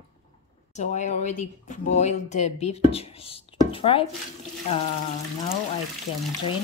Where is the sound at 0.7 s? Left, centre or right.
Left.